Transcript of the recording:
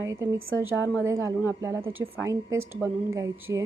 आहे ते मिक्सर जारमध्ये घालून आपल्याला त्याची फाईन पेस्ट बनवून घ्यायची आहे.